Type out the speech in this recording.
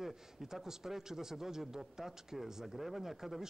I tako spreči da se dođe do tačke zagrevanja kada više